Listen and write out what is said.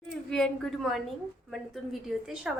Everyone, good morning. আমার নতুন ভিডিওতে সবাই।